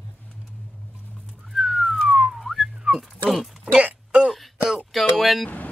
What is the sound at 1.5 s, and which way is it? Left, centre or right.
Whistling, centre.